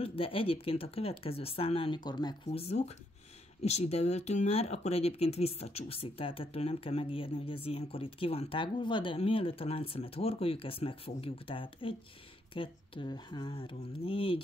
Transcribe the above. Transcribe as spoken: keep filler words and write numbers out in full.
De egyébként a következő szálnál, mikor meghúzzuk, és ide öltünk már, akkor egyébként visszacsúszik, tehát ettől nem kell megijedni, hogy ez ilyenkor itt ki van tágulva, de mielőtt a láncszemet horgoljuk, ezt megfogjuk. Tehát egy, kettő, három, négy,